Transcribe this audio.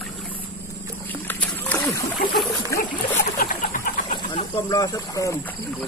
Anu kam lasap kam.